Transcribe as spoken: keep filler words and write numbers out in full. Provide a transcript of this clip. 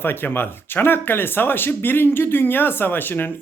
Kemal. Çanakkale Savaşı Birinci Dünya Savaşı'nın.